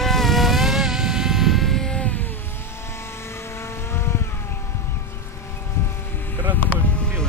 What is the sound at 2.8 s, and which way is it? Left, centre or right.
Vehicle, left.